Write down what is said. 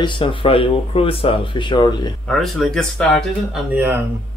Rice and fry your okra with saltfish early. Alright, so let's get started on the